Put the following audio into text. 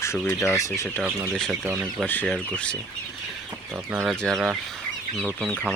সুবিধা আছে সেটা আপনাদের সাথে অনেকবার শেয়ার করছি। তো আপনারা যারা নতুন খামার